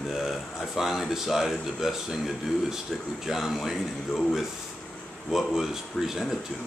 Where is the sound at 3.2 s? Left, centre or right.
Centre.